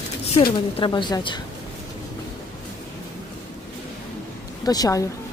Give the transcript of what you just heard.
Сир мені треба взяти. До чаю.